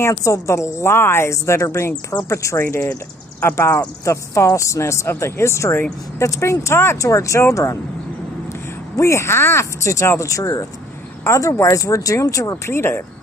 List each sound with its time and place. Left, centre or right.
0.0 s a woman's voice: left
8.9 s a woman's voice: left
12.7 s speech: left